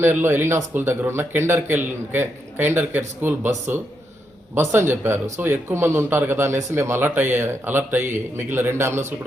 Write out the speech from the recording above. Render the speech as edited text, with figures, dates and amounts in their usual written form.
లో Elina school దగ్గర ఉన్న Kinder care school bus అని చెప్పారు. సో ఎక్కువ మంది ఉంటారు కదా అనేసి మేము అలర్ట్ అయ్యి మిగిలిన 2 అంబులెన్స్లు కూడా.